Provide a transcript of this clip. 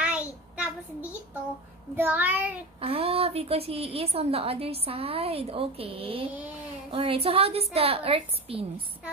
Light. Tapos dito, dark. Ah, because he is on the other side. Okay. Yes. Alright, so how does the Earth spins?